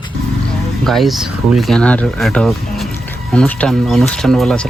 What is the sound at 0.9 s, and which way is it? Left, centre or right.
Speech, centre.